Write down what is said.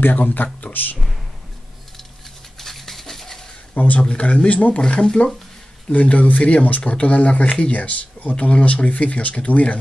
Limpiacontactos. Vamos a aplicar el mismo, por ejemplo, lo introduciríamos por todas las rejillas o todos los orificios que tuviera.